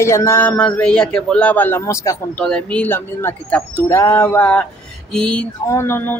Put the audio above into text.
Ella nada más veía que volaba la mosca junto de mí, la misma que capturaba. Y no, no, no,